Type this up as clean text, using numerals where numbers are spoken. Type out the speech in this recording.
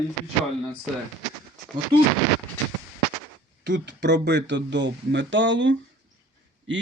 І печально це отут. Тут пробито до металу.